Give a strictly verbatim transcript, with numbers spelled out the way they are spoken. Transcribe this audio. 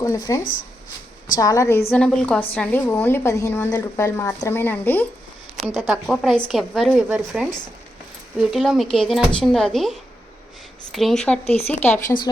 కొన్ని ఫ్రెండ్స్, చాలా reasonable cost అండి. ఓన్లీ పదిహేను వందల రూపాయలు మాత్రమేనండి. ఇంత తక్కువ ప్రైస్కి ఎవ్వరు ఇవ్వరు ఫ్రెండ్స్. వీటిలో మీకు ఏది నచ్చిందో అది స్క్రీన్ షాట్ తీసి క్యాప్షన్స్లో.